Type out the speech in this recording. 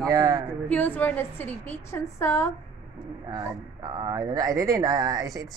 Yeah. He was wearing a city beach and stuff. I didn't. It's